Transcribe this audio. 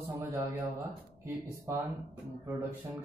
समझ आ गया होगा कि स्पान प्रोडक्शन।